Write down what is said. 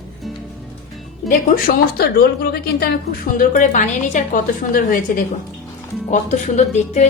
দেখুন সমস্ত রোলগুলোকে কিন্তু আমি খুব সুন্দর করে বানিয়ে নিয়েছি, আর কত সুন্দর হয়েছে দেখুন, কত সুন্দর দেখতে।